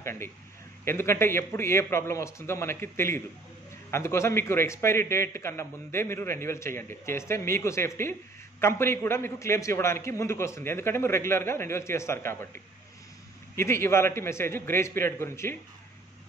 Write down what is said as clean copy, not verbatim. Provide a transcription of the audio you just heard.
కండి, ఎందుకంటే ఎప్పుడు ఏ ప్రాబ్లం వస్తుందో మనకి తెలియదు. అందుకోసం మీకు ఎక్స్పైరీ డేట్ కన్నా ముందే మీరు రెన్యువల్ చేయండి. చేస్తే మీకు సేఫ్టీ, కంపెనీ కూడా మీకు క్లెయిమ్స్ ఇవ్వడానికి ముందుకు వస్తుంది, ఎందుకంటే మీరు రెగ్యులర్గా రెన్యువల్ చేస్తారు కాబట్టి. ఇది ఇవాళ message grace period గురించి.